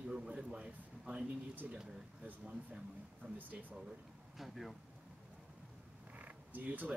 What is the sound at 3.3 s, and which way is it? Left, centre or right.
Speech, right.